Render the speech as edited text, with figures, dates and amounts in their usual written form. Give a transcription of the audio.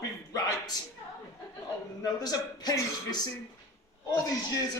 Be right. Oh no, there's a page missing. All these years.